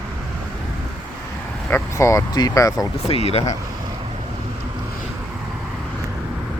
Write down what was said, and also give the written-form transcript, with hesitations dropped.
Accord G8 2.4 นะฮะ